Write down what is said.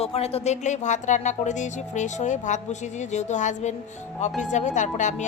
ওখানে তো দেখলেই ভাত রান্না করে দিয়েছি, ফ্রেশ হয়ে ভাত বসিয়ে দিয়েছি, যেহেতু হাজব্যান্ড অফিস যাবে। তারপরে আমি